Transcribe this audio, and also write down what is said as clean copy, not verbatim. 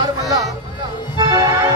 मन ला।